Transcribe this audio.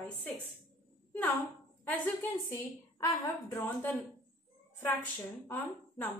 6. Now, as you can see, I have drawn the fraction on number.